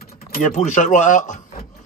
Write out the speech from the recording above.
Yeah, pull the shape right out.